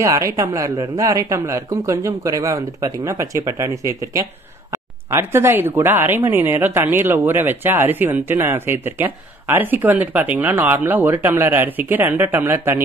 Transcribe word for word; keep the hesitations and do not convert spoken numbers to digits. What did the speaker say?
அரை டம்ளர்ல இருந்து அரை டம்ளருக்கும் கொஞ்சம் குறைவாக வந்துட்டு பார்த்தீங்கன்னா பச்சை பட்டாணி சேர்த்திருக்கேன். அடுத்ததாக இது கூட அரை மணி நேரம் தண்ணீரில் ஊற வச்ச அரிசி வந்துட்டு நான் சேர்த்திருக்கேன். அரிசிக்கு வந்துட்டு பார்த்தீங்கன்னா நார்மலாக ஒரு டம்ளர் அரிசிக்கு ரெண்டரை டம்ளர் தண்ணி.